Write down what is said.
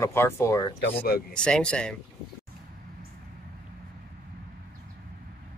A par 4, double bogey. Same, same.